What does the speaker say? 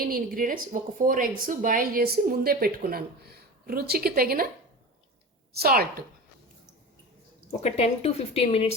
Ingredients: ఒక 4 eggs boil చేసి ముందే పెట్టుకున్నాను. రుచికి తగిన సాల్ట్. ఒక 10 to 15 minutes.